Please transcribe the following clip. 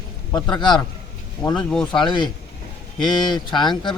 पत्रकार मनोज भाऊ साळवे हे छायांकन.